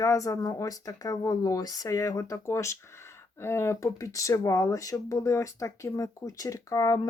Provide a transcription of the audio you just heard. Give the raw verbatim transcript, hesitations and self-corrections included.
Зв'язано ось таке волосся. Я його також е, попідшивала, щоб були ось такими кучерками.